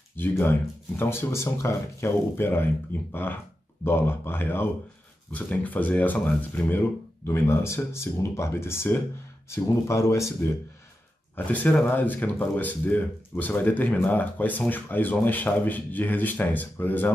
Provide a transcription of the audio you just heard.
De ganho. Então, se você é um cara que quer operar em par dólar, par real, você tem que fazer essa análise. Primeiro, dominância. Segundo, par BTC. Segundo, par USD. A terceira análise, que é no par USD, você vai determinar quais são as zonas chaves de resistência. Por exemplo,